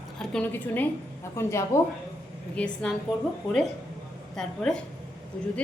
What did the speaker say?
আর কোনো কিছু নেই। এখন যাব, গিয়ে স্নান করব, করে তারপরে পুজো দিয়ে।